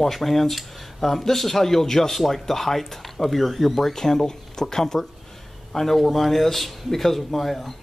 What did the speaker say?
Wash my hands. This is how you'll adjust like the height of your brake handle for comfort. I know where mine is because of my